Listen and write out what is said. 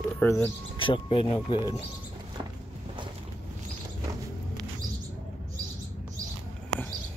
Or the chuck bed no good.